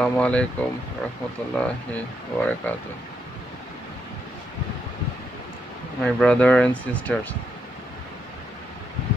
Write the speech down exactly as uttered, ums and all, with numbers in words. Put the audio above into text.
Assalamu alaikum warahmatullahi wabarakatuh. My brother and sisters.